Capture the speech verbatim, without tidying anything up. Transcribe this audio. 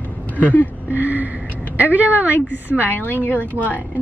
Every time I'm like smiling, you're like, what?